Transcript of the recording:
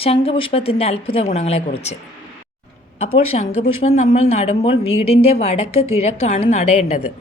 ശംഖുപുഷ്പത്തിന്റെ അത്ഭുത ഗുണങ്ങളെക്കുറിച്ച്. അപ്പോൾ ശംഖുപുഷ്പം നമ്മൾ നടുമ്പോൾ വീടിന്റെ വടക്ക് കിഴക്കാണ് നടേണ്ടത്.